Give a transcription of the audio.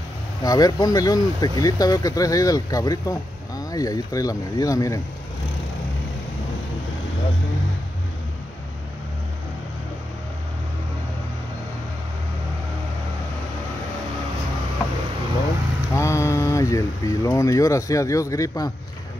A ver, pónmele un tequilita, veo que traes ahí del cabrito. Ay, ahí trae la medida, miren. Ay, el pilón. Y ahora sí, adiós, gripa.